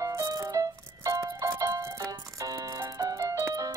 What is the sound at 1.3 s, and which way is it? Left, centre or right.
Music, right.